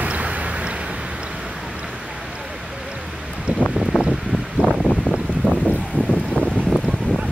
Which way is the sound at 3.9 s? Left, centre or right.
Left.